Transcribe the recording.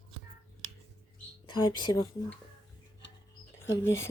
Type-C bakın. Takabilirsiniz.